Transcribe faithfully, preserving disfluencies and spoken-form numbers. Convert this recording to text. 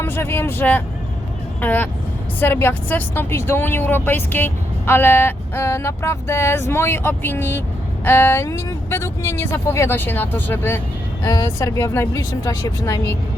Że wiem, że e, Serbia chce wstąpić do Unii Europejskiej, ale e, naprawdę z mojej opinii e, nie, według mnie nie zapowiada się na to, żeby e, Serbia w najbliższym czasie przynajmniej.